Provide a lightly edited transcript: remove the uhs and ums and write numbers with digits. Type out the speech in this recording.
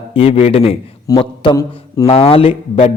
ഈ വീടിന് മൊത്തം 4 ബെഡ്.